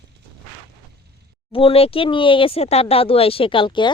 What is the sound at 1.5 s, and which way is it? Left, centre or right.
Speech, left.